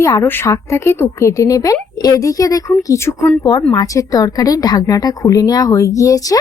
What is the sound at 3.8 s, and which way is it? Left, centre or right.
A woman's voice, left.